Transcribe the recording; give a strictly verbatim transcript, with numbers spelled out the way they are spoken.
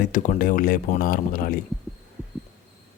அழைத்துக் கொண்டே உள்ளே போனார் முதலாளி.